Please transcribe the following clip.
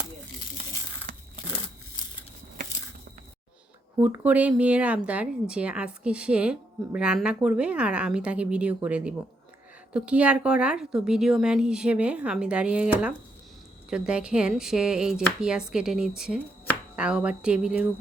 হুট করে মেয়ের আবদার যে আজকে সে রান্না করবে আর আমি তাকে ভিডিও করে দিব। তো কি আর করার, তো ভিডিও ম্যান হিসেবে আমি দাঁড়িয়ে গেলাম। তো দেখেন সে এই যে পেঁয়াজ কেটে নিচ্ছে, তাও আবার টেবিলের উপর।